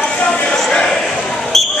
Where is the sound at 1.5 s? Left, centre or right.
Centre.